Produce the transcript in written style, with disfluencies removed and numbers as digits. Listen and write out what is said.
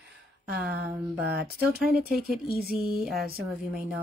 But still trying to take it easy. As some of you may know,